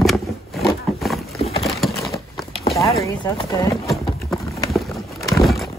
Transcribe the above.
Batteries, that's good.